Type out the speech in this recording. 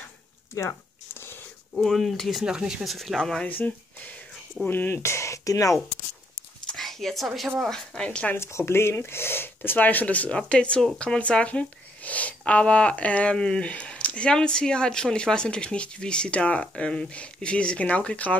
Ja. Und hier sind auch nicht mehr so viele Ameisen. Und genau. Jetzt habe ich aber ein kleines Problem. Das war ja schon das Update, so kann man sagen. Aber sie haben jetzt hier halt schon, ich weiß natürlich nicht, wie sie da, wie viel sie genau gegraben.